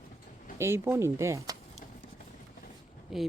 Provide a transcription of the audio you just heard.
에이본인데.